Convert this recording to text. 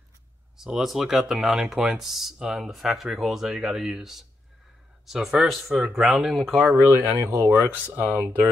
So let's look at the mounting points and the factory holes that you got to use. So first, for grounding the car, really any hole works. There